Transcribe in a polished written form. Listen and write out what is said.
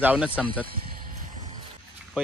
जाऊनच समजत.